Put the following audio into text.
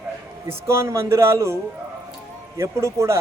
ISKCON మందిరాలు ఎప్పుడు కూడా.